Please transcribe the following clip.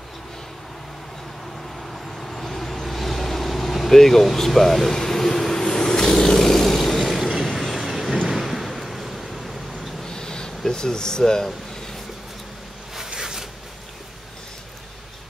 Big old spider. This is